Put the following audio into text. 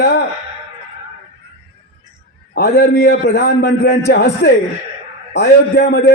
आदरणीय प्रधानमंत्र्यांच्या हस्ते अयोध्यामध्ये.